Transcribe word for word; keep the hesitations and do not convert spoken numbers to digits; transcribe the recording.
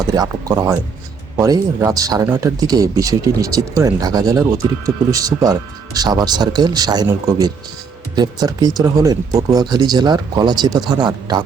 তাদের আটক করা হয়। পরে রাত সাড়ে নয়টার দিকে বিষয়টি নিশ্চিত করেন ঢাকা জেলার অতিরিক্ত police super Savar circle Shahinul Kabir. গ্রেপ্তারকৃতরা হলেন পটুয়াখালী জেলার গলাচিপা থানার।